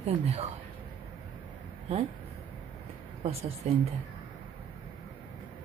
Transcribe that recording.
Δεν έχω. Πώς σας φαίνεται;